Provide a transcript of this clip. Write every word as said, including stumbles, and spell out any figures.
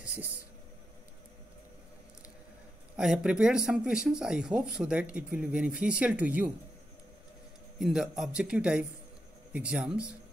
Thesis. I have prepared some questions. I hope so that it will be beneficial to you in the objective type exams.